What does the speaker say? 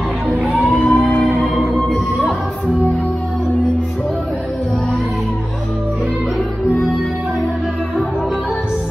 That I've fallen for a lie. You were never on my